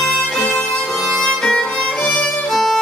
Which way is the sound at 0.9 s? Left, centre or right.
Centre.